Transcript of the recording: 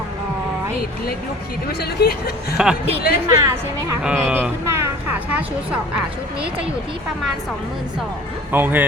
200 ดีดเล็กลูกคิดไม่ใช่ลูกคิด ดีดขึ้นมาใช่ไหมคะคุณเนยดีดขึ้นมาค่ะ ถ้าชุดสองชุดนี้จะอยู่ที่ประมาณ 22,000 โอเค